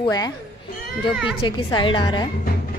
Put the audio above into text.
है जो पीछे की साइड आ रहा है।